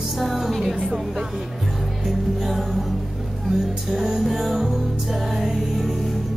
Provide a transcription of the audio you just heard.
เศร้า อยากเป็นเงา เมื่อเธอเหงาใจ